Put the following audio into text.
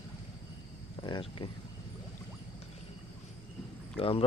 এই আর কি। তো আমরা।